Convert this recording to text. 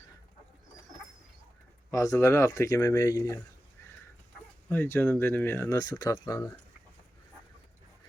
Bazıları alttaki memeye gidiyor. Ay canım benim ya, nasıl tatlı ana.